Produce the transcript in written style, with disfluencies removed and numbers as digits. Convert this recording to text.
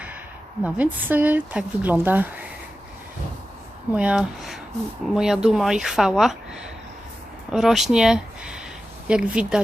No więc tak wygląda moja duma i chwała. Rośnie, jak widać.